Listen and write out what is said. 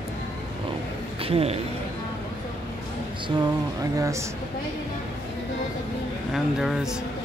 Okay. So I guess, and there is.